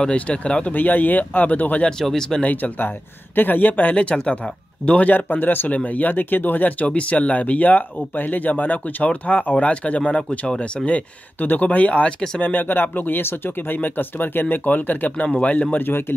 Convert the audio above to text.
Register कराओ, तो भैया ये अब 2024 में नहीं चलता है, ठीक है। ये पहले चलता था 2015-16 में, यह देखिए 2024 चल रहा है भैया। वो पहले ज़माना कुछ और था और आज का ज़माना कुछ और है, समझे। तो देखो भाई आज के समय में अगर आप लोग ये सोचो कि भाई मैं कस्टमर केयर में कॉल करके अपना मोबाइल नंबर जो है कि